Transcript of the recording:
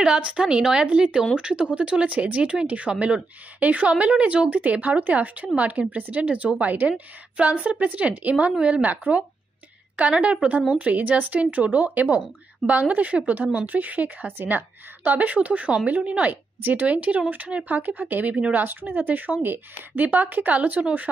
রাজধানী নয়াদিল্লিতে অনুষ্ঠিত হতে চলেছে জি-20 সম্মেলন। এই সম্মেলনে যোগ দিতে ভারতে আসছেন মার্কিন প্রেসিডেন্ট জো বাইডেন, ফ্রান্সের প্রেসিডেন্ট ইমানুয়েল ম্যাক্রো, কানাডার প্রধানমন্ত্রী জাস্টিন ট্রুডো এবং বাংলাদেশের প্রধানমন্ত্রী শেখ হাসিনা। তবে শুধু সম্মেলনই নয়, জি-20-র অনুষ্ঠানের ফাঁকে ফাঁকে বিভিন্ন রাষ্ট্রনেতাদের সঙ্গে দ্বিপাক্ষিক আলোচনা ও